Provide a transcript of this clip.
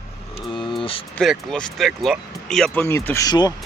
Стекла, стекла. Я помітив, що.